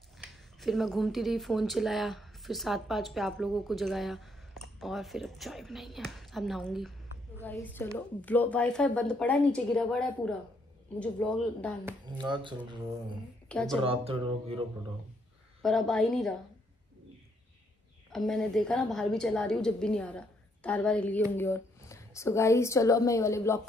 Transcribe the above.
फिर मैं घूमती रही, फ़ोन चलाया, फिर 7:05 पे आप लोगों को जगाया और फिर अब चाय बनाई है, अब नहाऊंगी। तो गाइस चलो, वाईफाई बंद पड़ा है, नीचे गिरा पड़ा है पूरा, मुझे ब्लॉग डालना। ना चल रहा। क्या चल रात गिरा पड़ा, पर अब आ ही नहीं रहा। अब मैंने देखा ना, बाहर भी चला रही हूँ जब भी नहीं आ रहा, तार वार हिल गए होंगे। और सो गाइस चलो अब मैं ये वाले ब्लॉग।